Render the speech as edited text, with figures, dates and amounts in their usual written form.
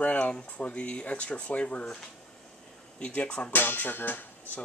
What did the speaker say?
Brown for the extra flavor you get from brown sugar. So.